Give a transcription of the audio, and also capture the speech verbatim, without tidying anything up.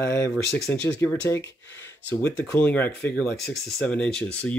or six inches, give or take. So with the cooling rack, figure like six to seven inches. So you